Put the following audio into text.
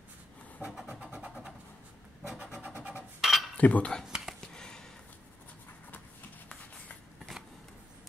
Tipo 3.